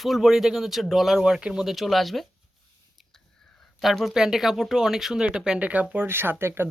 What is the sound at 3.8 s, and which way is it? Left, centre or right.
A man's voice, centre.